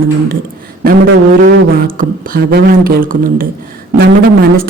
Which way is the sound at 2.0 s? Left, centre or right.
Right.